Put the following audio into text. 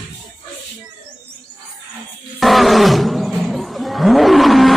(no speech)